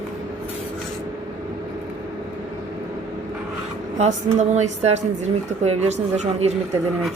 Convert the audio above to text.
Aslında buna isterseniz irmik de koyabilirsiniz de şu an irmikle denemek.